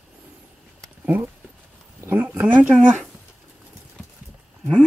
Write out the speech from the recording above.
お、このちゃんは、何？